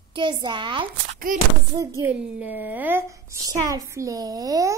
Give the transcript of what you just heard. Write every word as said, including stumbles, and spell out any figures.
Gözəl, qırmızı güllü, şərfli.